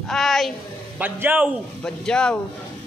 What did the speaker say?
Ay! Badyaw! Badyaw.